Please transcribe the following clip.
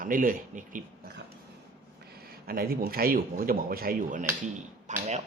ามได้เลยในคลิปนะครับ อันไหนที่ผมใช้อยู่ผมก็จะบอกว่าใช้อยู่ อันไหนที่พังแล้ว